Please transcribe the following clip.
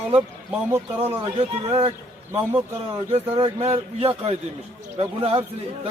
Alıp Mahmut Karalar'a götürerek, Mahmut Karalar'a göstererek meğer üye kaydıymış. Ve bunu hepsini iptal.